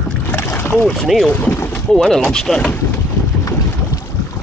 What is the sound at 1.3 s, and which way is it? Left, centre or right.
Speech, left.